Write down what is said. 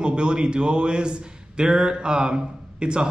Mobility Duo is, it's a